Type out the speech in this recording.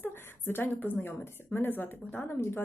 Звичайно, познайомитися. Мене звати Богдана, мені